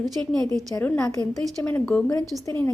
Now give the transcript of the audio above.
చట్నీ అయితే ఇచ్చారు. నాకు ఎంతో ఇష్టమైన గోంగూరను చూస్తే నేను.